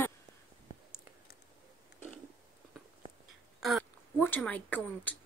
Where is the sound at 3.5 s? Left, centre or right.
Centre.